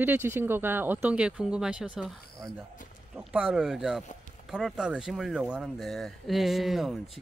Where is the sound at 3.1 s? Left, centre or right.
Centre.